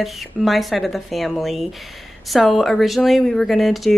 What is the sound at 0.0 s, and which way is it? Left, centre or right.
Speech, centre.